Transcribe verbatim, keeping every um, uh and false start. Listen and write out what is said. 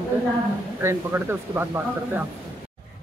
Train पकड़ते हैं, उसके बाद बात करते हैं आपसे।